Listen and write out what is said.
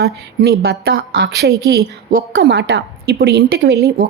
నీ భర్త అక్షయ్కి ఒక్క మాట ఇప్పుడు ఇంటికి వెళ్ళి.